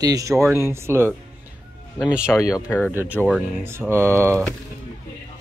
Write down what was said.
These Jordans, look. Let me show you a pair of the Jordans.